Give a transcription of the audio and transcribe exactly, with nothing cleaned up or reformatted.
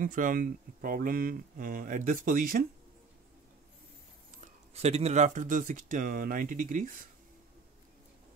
From problem uh, at this position, setting the drafter to sixty, uh, ninety degrees.